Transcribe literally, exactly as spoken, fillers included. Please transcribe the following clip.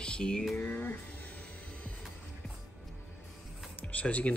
Here. So as you can